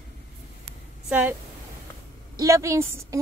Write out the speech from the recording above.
So, lovely.